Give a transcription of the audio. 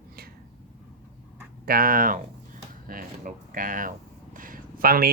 9ลบ9ฝั่งนี้